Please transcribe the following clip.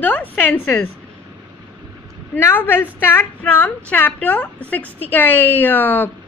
The senses. Now we'll start from chapter 60.